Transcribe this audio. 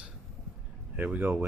Here we go.